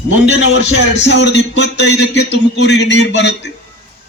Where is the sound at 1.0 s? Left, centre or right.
Left.